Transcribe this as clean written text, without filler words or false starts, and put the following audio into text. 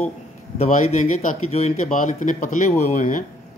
दवाई देंगे ताकि जो इनके बाल इतने पतले हुए हुए हैं।